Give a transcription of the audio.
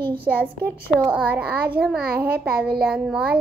Kids show और आज हम आए हैं पैविलियन मॉल।